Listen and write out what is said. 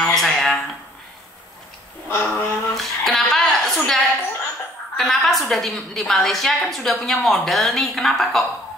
Mau saya. Kenapa sudah di Malaysia kan sudah punya modal nih? Kenapa kok?